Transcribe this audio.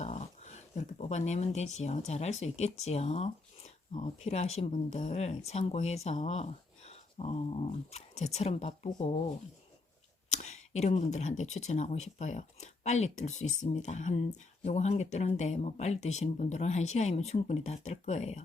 이렇게 뽑아내면 되지요. 잘할 수 있겠지요. 필요하신 분들 참고해서 저처럼 바쁘고 이런 분들한테 추천하고 싶어요. 빨리 뜰 수 있습니다. 요거 한 개 뜨는데 뭐 빨리 뜨시는 분들은 한 시간이면 충분히 다 뜰 거예요.